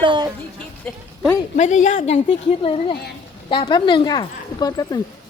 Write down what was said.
เลย เฮ้ย ไม่ได้ยากอย่างที่คิดเลยนะเนี่ยจ้าแป๊บหนึ่งค่ะพี่เปิ้ลแป๊บหนึ่ง